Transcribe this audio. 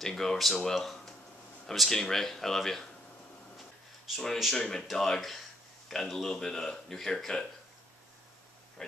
Didn't go over so well. I'm just kidding, Ray. I love you. Just wanted to show you my dog. Got a little bit of new haircut. Right.